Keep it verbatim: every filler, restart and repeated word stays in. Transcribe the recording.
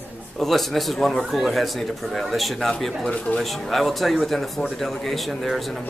Well, listen, this is one where cooler heads need to prevail. This should not be a political issue. I will tell you, within the Florida delegation, there is an